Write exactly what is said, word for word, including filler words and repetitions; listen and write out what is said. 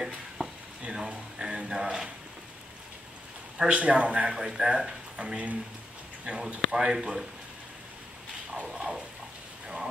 You know, and uh, personally, I don't act like that. I mean, you know, it's a fight, but I, I, you know, I